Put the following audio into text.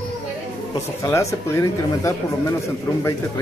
Pues ojalá se pudiera incrementar por lo menos entre un 20 y